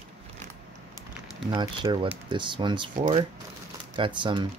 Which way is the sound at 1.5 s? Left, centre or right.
Centre.